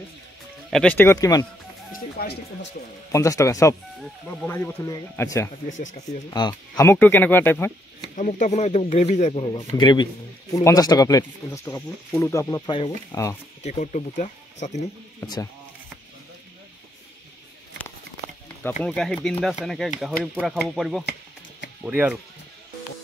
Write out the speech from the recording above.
এটা ষ্টিকত কিমান? 50 টকা চব। বনাই দিব ধুনীয়াকৈ। আচ্ছা। কাটি আছে, কাটি আছে। অঁ, শামুকটো কেনেকুৱা টাইপ হয়? শামুকটো আপোনাৰ একদম গ্ৰেভি টাইপৰ হ'ব। গ্ৰেভি 50 টকা প্লেট। 50 টকা। পলুটো আপোনাৰ ফ্ৰাই হ'ব। অঁ। কেকৰটো বুটা চাটনি। আচ্ছা, তো আপোনালোকে আহি বিন্দাছ এনেকৈ গাহৰি পূৰা খাব পাৰিব, বঢ়িয়া আৰু।